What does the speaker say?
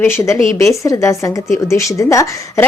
ಸನ್ನಿವೇಶದಲ್ಲಿ ಬೇಸರದ ಸಂಗತಿ ಉದ್ದೇಶದಿಂದ.